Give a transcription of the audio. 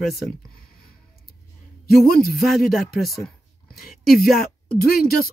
Person. You won't value that person. If you are doing just